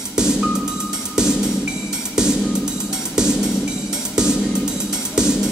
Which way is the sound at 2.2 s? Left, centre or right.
Centre.